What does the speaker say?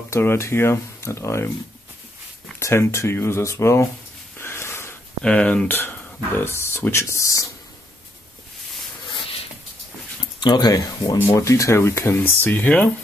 Right here that I tend to use as well, and the switches. Okay, one more detail we can see here.